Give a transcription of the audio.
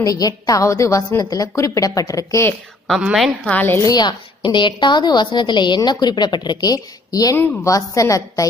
இந்த 8வது வசனத்துல குறிப்பிடப்பட்டிருக்கு. அம்மன், ஹல்லேலூயா. இந்த 8வது வசனத்துல என்ன குறிப்பிடப்பட்டிருக்கு? என் வசனத்தை.